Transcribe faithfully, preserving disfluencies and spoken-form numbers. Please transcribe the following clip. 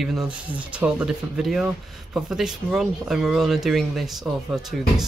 Even though this is a totally different video, but for this run, and we're only doing this over to the